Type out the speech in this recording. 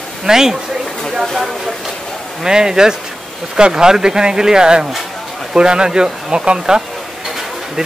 नहीं, मैं जस्ट उसका घर देखने के लिए आया हूँ, पुराना जो मुकाम था।